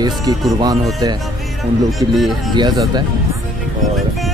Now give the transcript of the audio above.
देश के कुर्बान होते हैं उन लोगों के लिए दिया जाता है। और।